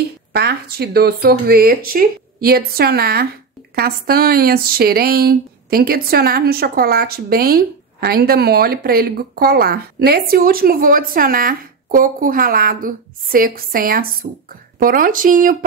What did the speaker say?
Parte do sorvete e adicionar castanhas, xerém. Tem que adicionar no chocolate bem ainda mole para ele colar. Nesse último vou adicionar coco ralado seco sem açúcar. Prontinho.